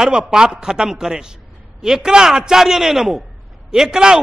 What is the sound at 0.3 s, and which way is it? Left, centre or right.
A man's voice, centre.